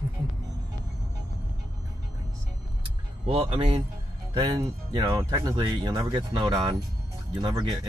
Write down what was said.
Well, I mean, then, you know, technically you'll never get snowed on. You'll never get